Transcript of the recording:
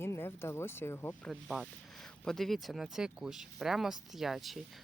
Не вдалося його придбати. Подивіться на цей кущ, прямо стоячий.